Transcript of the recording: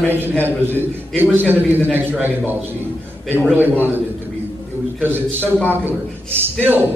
Animation had was it was going to be the next Dragon Ball Z. They really wanted it to be. It was because it's so popular. Still.